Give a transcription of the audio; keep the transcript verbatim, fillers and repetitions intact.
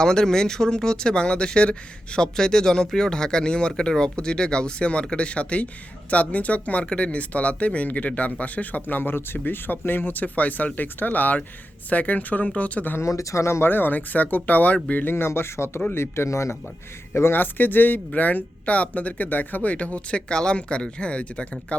আমাদের মেইন শোরুমটা হচ্ছে বাংলাদেশের সবচাইতে জনপ্রিয় ঢাকা নিউ মার্কেটের অপোজিটে গাউসিয়া মার্কেটের সাথেই চাঁদনি চক মার্কেটের নিচতলাতে মেইন গেটের ডান পাশে। শপ নাম্বার হচ্ছে বিশ, শপ নেম হচ্ছে ফয়সাল টেক্সটাইল। আর সেকেন্ড শোরুমটা হচ্ছে ধানমন্ডি ছয় নাম্বারে অনেক স্যাকোপ tower, building number সতেরো, লিফটের নয় নাম্বার। এবং আজকে যেই ব্র্যান্ডটা আপনাদেরকে দেখাবো এটা হচ্ছে কালামকারের। হ্যাঁ, এই যে দেখেন।